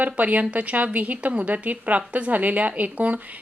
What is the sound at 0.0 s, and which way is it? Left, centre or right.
A woman's voice, right.